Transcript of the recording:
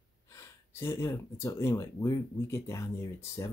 So yeah. So anyway, we get down there at 7.